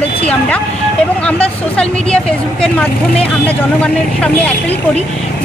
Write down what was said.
করেছি আমরা, এবং আমরা সোশ্যাল মিডিয়া ফেসবুকের মাধ্যমে আমরা জনগণের সামনে অ্যাপিল করি।